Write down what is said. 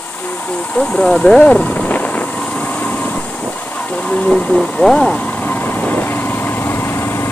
Naliligo pa, brother. Naliligo pa.